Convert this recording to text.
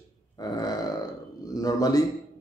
Normally.